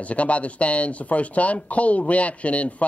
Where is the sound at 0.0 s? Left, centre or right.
Left.